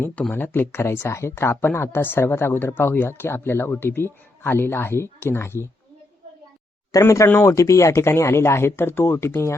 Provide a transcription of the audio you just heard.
तुम्हाला क्लिक करायचं आहे. तर आपण आता सर्वात अगोदर पाहूया की आपल्याला OTP आलेला आहे की नाही. तर मित्रांनो, OTP या ठिकाणी आलेला आहे. तर तो OTP.